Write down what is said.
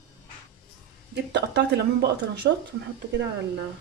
جبت قطعت ليمون بقى طرنشات ونحطه كده على.